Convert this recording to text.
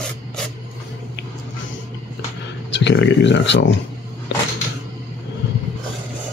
It's okay if I get you Zexal.